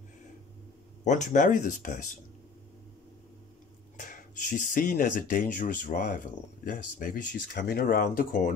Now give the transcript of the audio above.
want to marry this person. She's seen as a dangerous rival. Yes, maybe she's coming around the corner.